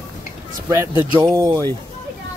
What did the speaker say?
Spread the joy.